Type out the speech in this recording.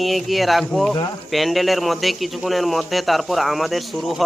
নিয়ে গিয়ে রাখবো প্যান্ডেলের মধ্যে কিছুক্ষণের মধ্যে, তারপর আমাদের শুরু।